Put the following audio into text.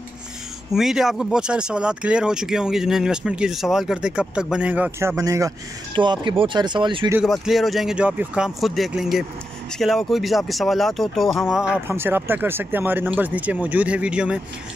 उम्मीद है आपको बहुत सारे सवालात क्लियर हो चुके होंगे जिन्हें इन्वेस्टमेंट किए जो सवाल करते कब तक बनेगा, क्या बनेगा, तो आपके बहुत सारे सवाल इस वीडियो के बाद क्लियर हो जाएंगे जो आप ये काम खुद देख लेंगे। इसके अलावा कोई भी आपके सवालात हो तो आप हमसे रब्ता कर सकते हैं, हमारे नंबर्स नीचे मौजूद है वीडियो में।